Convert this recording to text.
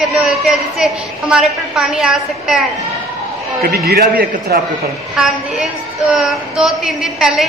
गंदे हो जाते हैं जिससे हमारे पर पानी आ सकता है। कभी गिरा भी है कचरा आपके ऊपर? हाँ जी, 2-3 दिन पहले।